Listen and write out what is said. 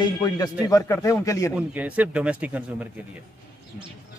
इनको industry work करते हैं उनके लिए नहीं, उनके सिर्फ डोमेस्टिक कंज्यूमर के लिए।